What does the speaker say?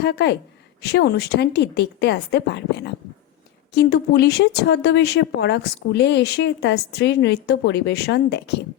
থাকায় সে অনুষ্ঠানটি দেখতে আসতে পারবে না। কিন্তু পুলিশের ছদ্মবেশে পরাগ স্কুলে এসে তার স্ত্রীর নৃত্য পরিবেশন দেখে।